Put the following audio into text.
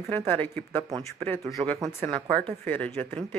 Enfrentar a equipe da Ponte Preta, o jogo vai acontecer na quarta-feira, dia 31.